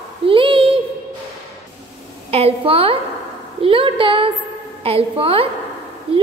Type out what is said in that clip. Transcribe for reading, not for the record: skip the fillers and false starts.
leaf. L for lotus. L for